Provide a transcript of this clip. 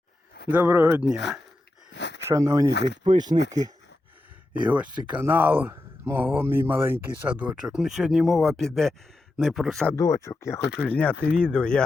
Доброго дня, шановні підписники і гості каналу мого "Мій маленький садочок". Ну, сьогодні мова піде не про садочок. Я хочу зняти відео. Я